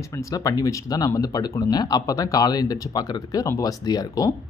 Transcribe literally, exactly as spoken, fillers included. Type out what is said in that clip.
அரேஞ்ச்மெண்ட்ஸ்லாம் பண்ணி வச்சுட்டு தான் நம்ம வந்து படுக்கணுங்க. அப்போ தான் காலையில் எந்திரிச்சு பார்க்குறதுக்கு ரொம்ப வசதியாக இருக்கும்.